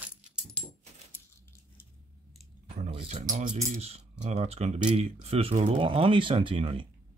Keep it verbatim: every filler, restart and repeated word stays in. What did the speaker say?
Runaway Technologies. Oh, that's going to be First World War Army Centenary.